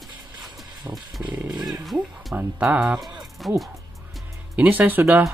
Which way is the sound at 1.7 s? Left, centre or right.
Centre.